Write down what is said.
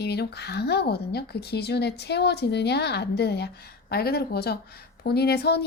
좀 강하거든요. 그 기준에 채워지느냐 안 되느냐, 말 그대로 그거죠. 본인의 선의.